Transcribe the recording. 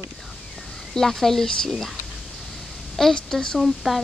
La felicidad. Esto es un par.